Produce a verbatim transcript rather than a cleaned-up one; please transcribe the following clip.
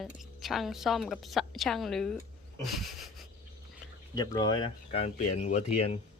ช่างซ่อมกับช่างรื้อ เรียบร้อยนะ การเปลี่ยนหัวเทียน